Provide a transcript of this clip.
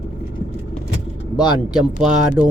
บ้านจำปาดง